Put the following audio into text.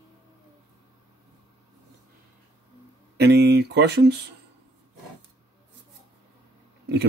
Any questions? You can